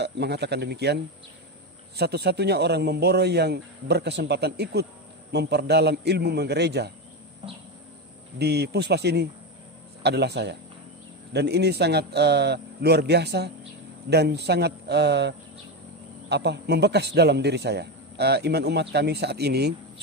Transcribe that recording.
Mengatakan demikian, satu-satunya orang Mamboro yang berkesempatan ikut memperdalam ilmu menggereja di Puspas ini adalah saya. Dan ini sangat luar biasa dan sangat membekas dalam diri saya. Iman umat kami saat ini.